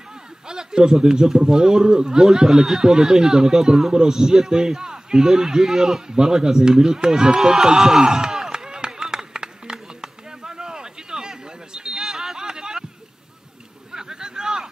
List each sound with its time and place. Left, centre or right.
0.5 s a man's voice: right
7.5 s chop: centre
12.4 s a sound: right
13.9 s vehicle: right